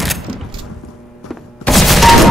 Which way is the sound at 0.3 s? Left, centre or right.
Centre.